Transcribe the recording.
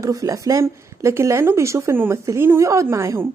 في الأفلام، لكن لأنه بيشوف الممثلين ويقعد معاهم.